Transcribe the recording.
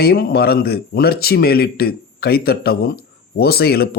மறந்து உணர்ச்சி மேலிட்டு கைத்தட்டவும் ஓசை எழுப்ப.